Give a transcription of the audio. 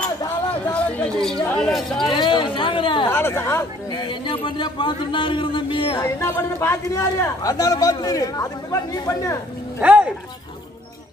என்ன பண்ற பாத்துட்டு இருக்கிற தம்பி. என்ன பண்ற பாத்துனியா? அதனால பாத்துரு. அதுக்கு நீ பண்ணு. ஏய்.